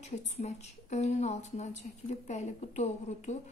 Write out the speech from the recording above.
Köçmək. Öyünün altından çəkilib. Bəli, bu doğrudur.